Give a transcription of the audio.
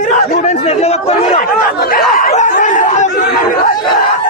Students ఎట్లా తొక్కుతారు మీరు?